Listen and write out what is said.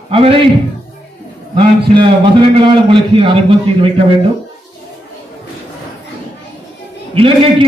அவரை நான் சில வசனங்களால் உங்களுக்கு அறிமுகம் செய்து வைக்க வேண்டும். இலங்கைக்கு.